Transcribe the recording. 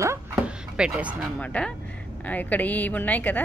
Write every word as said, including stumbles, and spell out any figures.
పెట్టేస్తున్నాను అనమాట. ఇక్కడ ఇవి ఉన్నాయి కదా.